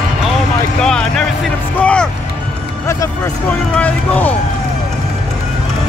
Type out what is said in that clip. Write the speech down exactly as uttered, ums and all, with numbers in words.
Oh my God, I've never seen him score! That's the first Morgan Rielly goal!